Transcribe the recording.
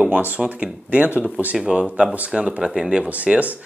Algum assunto que dentro do possível eu estou buscando para atender vocês.